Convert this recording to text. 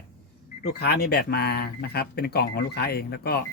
ลูกค้ามีแบตมานะครับ เป็นกล่องของลูกค้าเองแล้วก็